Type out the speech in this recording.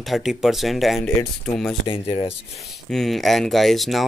30% and it's too much dangerous. And guys, now